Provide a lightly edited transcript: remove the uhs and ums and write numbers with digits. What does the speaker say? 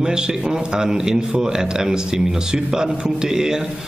Mail schicken an info@amnesty-südbaden.de.